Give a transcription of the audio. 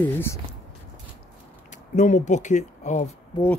Is normal bucket of water.